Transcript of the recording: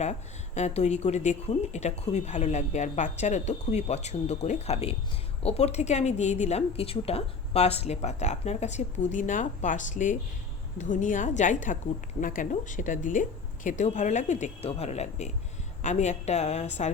তৈরি করে দেখুন, এটা খুবই ভালো লাগবে আর বাচ্চারা তো খুবই পছন্দ করে খাবে। ওপর থেকে আমি দিয়ে দিলাম কিছুটা পার্সলে পাতা। আপনার কাছে পুদিনা, পার্সলে, ধনিয়া যাই থাকুক না কেন, সেটা দিলে খেতেও ভালো লাগবে, দেখতেও ভালো লাগবে। আমি একটা।